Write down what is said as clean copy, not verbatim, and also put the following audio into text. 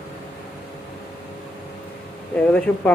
ഏകദേശം.